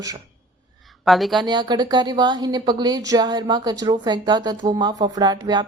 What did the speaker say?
છે. પાલિકાની આ કડક કાર્યવાહીને પગલે જાહેરમાં કચરો ફેંકતા તત્વોમાં ફફડાટ વ્યાપી.